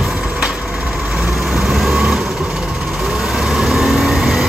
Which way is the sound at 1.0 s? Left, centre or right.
Centre.